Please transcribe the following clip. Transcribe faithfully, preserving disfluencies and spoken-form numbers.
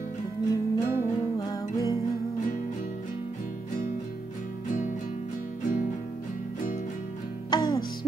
You know I will. Ask.